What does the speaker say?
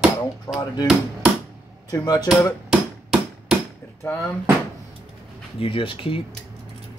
I don't try to do too much of it at a time. You just keep